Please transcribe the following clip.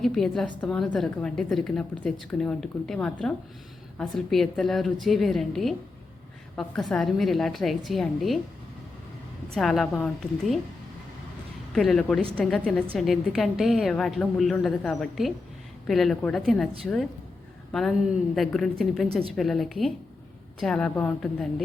పీతలు అస్తమానం దొరకవండి. దొరికినప్పుడు తెచ్చుకుని వండుకుంటే మాత్రం అసలు పీతల రుచి వేరండి. ఒక్కసారి మీరు ఇలా ట్రై చేయండి, చాలా బాగుంటుంది. పిల్లలు కూడా ఇష్టంగా తినచ్చండి. ఎందుకంటే వాటిలో ముళ్ళు ఉండదు కాబట్టి పిల్లలు కూడా తినచ్చు. మనం దగ్గరుండి తినిపించవచ్చు పిల్లలకి, చాలా బాగుంటుందండి.